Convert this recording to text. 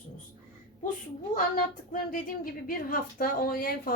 Bu anlattıklarım dediğim gibi bir hafta, o en fazla.